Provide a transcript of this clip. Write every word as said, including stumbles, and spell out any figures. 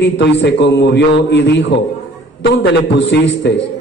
Y se conmovió y dijo: ¿Dónde le pusisteis?